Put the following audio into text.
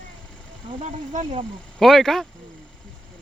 होय का?